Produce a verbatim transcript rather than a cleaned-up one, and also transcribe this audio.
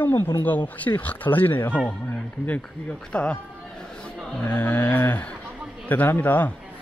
만 보는 거하고 확실히 확 달라지네요. 예, 굉장히 크기가 크다. 예, 대단합니다.